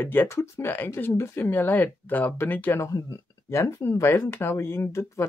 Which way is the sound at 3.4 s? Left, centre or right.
Left.